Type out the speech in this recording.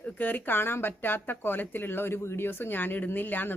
കയറി കാണാൻ പറ്റാത്ത കോലത്തിലുള്ള ഒരു വീഡിയോസും ഞാൻ ഇടുന്നില്ല.